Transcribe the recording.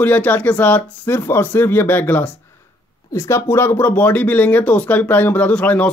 Courier charge के साथ सिर्फ और सिर्फ ये बैक ग्लास। इसका पूरा का पूरा बॉडी भी लेंगे तो उसका भी प्राइस मैं बता दूँ 950।